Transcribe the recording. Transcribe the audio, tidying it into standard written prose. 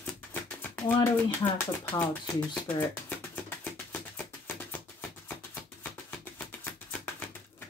What do we have for pile two, Spirit?